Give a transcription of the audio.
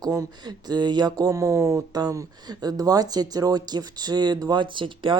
якому там 20 років чи 25.